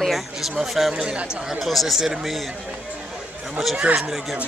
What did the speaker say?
Just my family and how close they stay to me and how much encouragement they give me.